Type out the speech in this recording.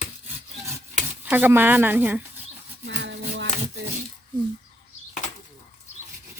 หากะมานั่นฮะ มาแล้วเมื่อวานคืน อืม